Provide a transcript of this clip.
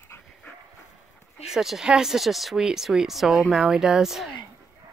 Has such a sweet, sweet soul, Maui does.